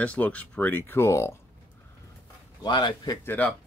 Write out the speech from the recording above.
This looks pretty cool. Glad I picked it up.